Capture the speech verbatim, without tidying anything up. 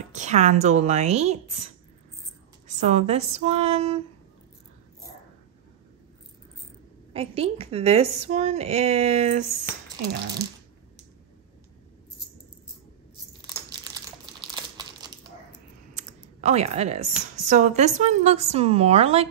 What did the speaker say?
Candlelight. So this one, I think this one is, hang on. Oh yeah, it is. So this one looks more like